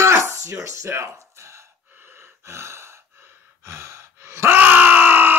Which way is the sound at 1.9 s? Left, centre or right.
Right.